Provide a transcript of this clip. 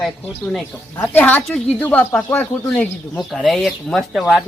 કઈ ખોટું નહીં કહું. હા, તે સાચું જ કીધું બાપા, કોઈ ખોટું નહીં કીધું. હું ઘરે એક મસ્ત વાત.